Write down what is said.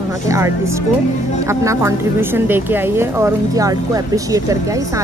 वहाँ के आर्टिस्ट को अपना कंट्रीब्यूशन दे के आई है और उनकी आर्ट को अप्रिशिएट करके आई।